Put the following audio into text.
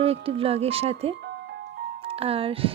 একটি ব্লগের সাথে। আর